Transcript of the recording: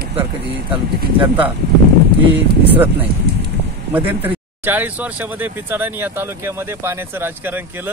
उपकार कधी तालुक्यातील जनता ही विसरत नाही. मध्यंतरी 40 वर्षामध्ये पिचडांनी या तालुक्यामध्ये पाण्याचं राजकारण केलं.